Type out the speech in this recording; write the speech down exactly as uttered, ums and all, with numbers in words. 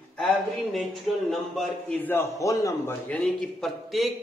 Every natural number is a whole number, यानी कि प्रत्येक।